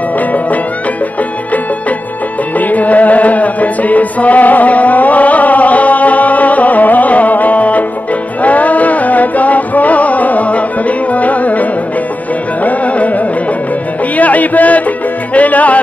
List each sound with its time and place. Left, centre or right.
2.7 s music: left
12.6 s music: left